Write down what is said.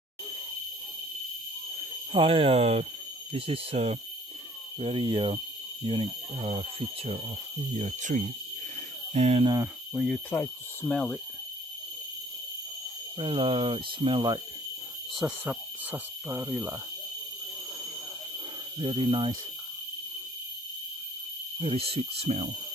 Hi, this is a very unique feature of the tree, and when you try to smell it, well, it smells like sarsaparilla. Very nice, very sweet smell.